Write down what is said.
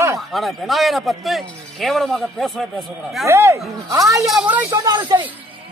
ஆனா விநாயகரை பத்தி கேவலமாக பேசவே பேசக்கூடாது. 1000 முறை சொன்னாலும் சரி.